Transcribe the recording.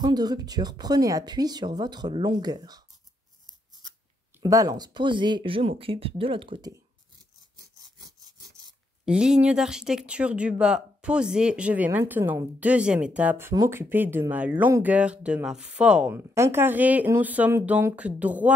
Point de rupture, prenez appui sur votre longueur. Balance posée, je m'occupe de l'autre côté. Ligne d'architecture du bas posée, je vais maintenant, deuxième étape, m'occuper de ma longueur de ma forme. Un carré, nous sommes donc droit.